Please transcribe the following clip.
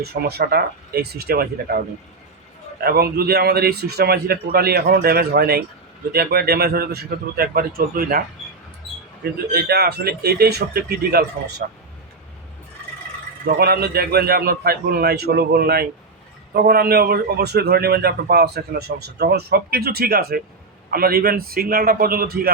সমস্যাটা এই সিস্টেম আইসিটার কারণে। এবং যদি আমাদের এই সিস্টেম আইসিটা টোটালি এখনও ড্যামেজ হয় নাই, যদি একবার ড্যামেজ হয়ে যেত সেক্ষেত্রে তো একবারই চলতোই না। কিন্তু এটা আসলে এইটাই সবচেয়ে ক্রিটিক্যাল সমস্যা। যখন আপনি দেখবেন যে আপনার 5 ভোল্ট নাই, 16 ভোল্ট নাই, তখন আপনি অবশ্যই ধরে নেবেন যে আপনার পাওয়ার সেকশনের সমস্যা। যখন সব কিছু ঠিক আছে, আপনার ইভেন সিগন্যালটা পর্যন্ত ঠিক।